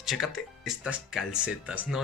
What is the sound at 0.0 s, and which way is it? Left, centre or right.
Speech, centre.